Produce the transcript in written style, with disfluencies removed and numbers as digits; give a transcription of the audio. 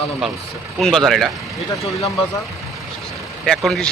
পালন করছে। কোন বাজার এটা? এটা চড়িলাম বাজার। এখন কি?